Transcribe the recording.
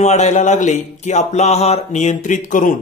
वाढायला लागले की आपला आहार नियंत्रित करून.